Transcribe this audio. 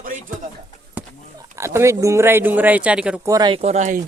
આ તમે ડુંગરાઈ ડુંગરાઈ ચારી કરો, કોરાઈ કોરાઈ.